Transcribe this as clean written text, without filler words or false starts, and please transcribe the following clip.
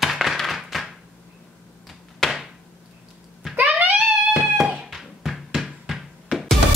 ¡Gané!